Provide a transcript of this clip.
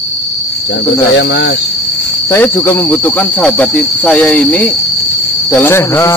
Jangan percaya, Mas. Saya juga membutuhkan sahabat saya ini dalam kondisi.